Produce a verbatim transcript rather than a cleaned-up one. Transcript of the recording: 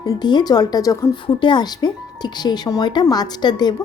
দিয়ে জলটা যখন ফুটে আসবে ঠিক সেই সময়টা মাছটা দেব।